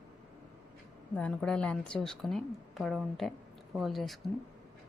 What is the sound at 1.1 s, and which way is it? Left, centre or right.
A woman's voice, centre.